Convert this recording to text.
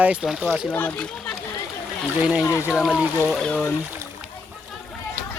Guys, tuwan-tuwa sila enjoy na enjoy sila maligo. Ayun.